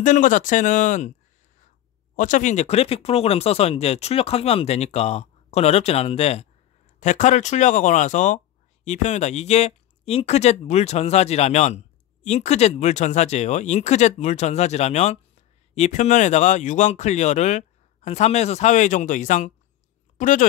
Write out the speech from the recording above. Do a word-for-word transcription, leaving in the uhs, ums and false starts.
만드는 것 자체는 어차피 이제 그래픽 프로그램 써서 이제 출력하기만 하면 되니까 그건 어렵진 않은데, 데칼을 출력하고 나서 이 표면에다, 이게 잉크젯 물 전사지라면, 잉크젯 물 전사지예요. 잉크젯 물 전사지라면 이 표면에다가 유광 클리어를 한 삼에서 사 회 정도 이상 뿌려줘야.